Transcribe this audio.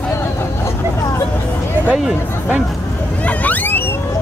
Tayyee, thank you.